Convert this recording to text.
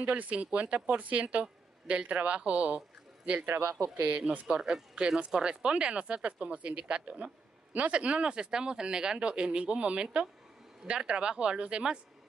El 50% del trabajo que nos corresponde a nosotros como sindicato, ¿no? No nos estamos negando en ningún momento dar trabajo a los demás.